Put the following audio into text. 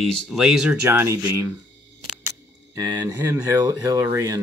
He's Laser Johnny Beam, and him, Hillary, and